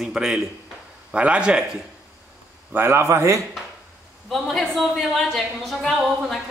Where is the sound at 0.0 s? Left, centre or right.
Centre.